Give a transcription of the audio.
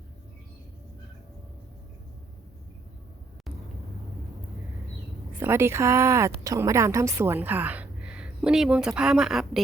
สวัสดีค่ะ ช่องมาดามทำสวนค่ะ มื้อนี้บุมจะพามาอัปเด